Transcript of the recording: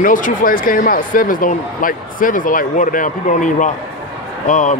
When those Truflates came out, sevens don't like, sevens are like watered down. People don't even rock.